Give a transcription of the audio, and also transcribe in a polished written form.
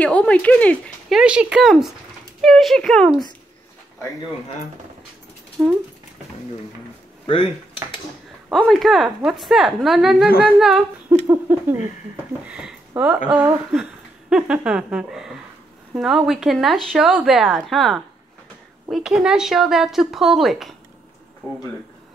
Oh my goodness, here she comes. Here she comes. I can give him half. Hmm? I can give him half. Really? Oh my God, what's that? No, no, no, no, no. Uh-oh. No, we cannot show that, huh? We cannot show that to public. Public.